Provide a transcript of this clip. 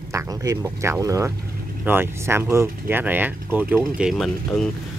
Tặng thêm một chậu nữa. Rồi sam hương giá rẻ, cô chú anh chị mình ưng.